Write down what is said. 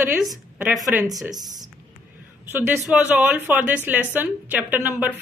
Is references. So this was all for this lesson, chapter number